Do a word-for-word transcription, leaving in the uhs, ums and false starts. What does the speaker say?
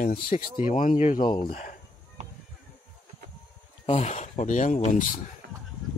And sixty-one years old. Ah, for the young ones.